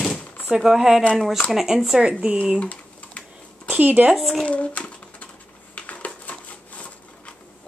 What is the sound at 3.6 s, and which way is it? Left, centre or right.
Speech, right.